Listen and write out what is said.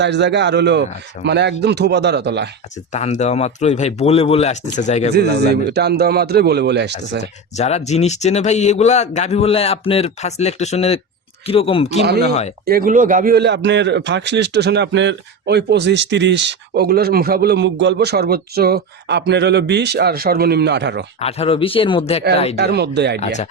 চার জায়গা আর হলো মানে একদম থোপা ধরা তোলা। আচ্ছা, টান দেওয়া মাত্রই ভাই বলে বলে আসতেছে জায়গাগুলো। জি জি জি, টান দেওয়া মাত্রই বলে বলে আসতেছে। আচ্ছা, যারা জিনিস চেনে ভাই, এগুলা গাভী বলে আপনার ফার্স্ট ল্যাকটেশনে কিরকম কি মনে হয়? এগুলো গাভী হলে আপনার ফার্স্ট স্টেশনে আপনার ওই 25-30, ওগুলো সবগুলো মুখ গল্প। সর্বোচ্চ আপনার হলো 20 আর সর্বনিম্ন 18। 18-20 এর মধ্যে একটা আইডিয়া। এর মধ্যে আইডিয়া। আচ্ছা।